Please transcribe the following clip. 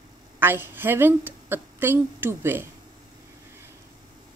I haven't a thing to wear.